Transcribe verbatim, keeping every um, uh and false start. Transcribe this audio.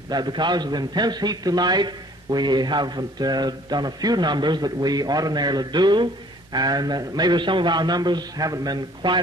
That because of the intense heat tonight, we haven't uh, done a few numbers that we ordinarily do, and uh, maybe some of our numbers haven't been quite.